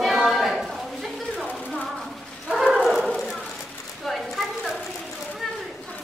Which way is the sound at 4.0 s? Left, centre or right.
Centre.